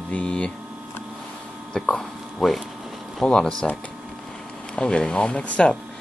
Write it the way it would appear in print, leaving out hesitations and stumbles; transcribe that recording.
Wait, hold on a sec. I'm getting all mixed up.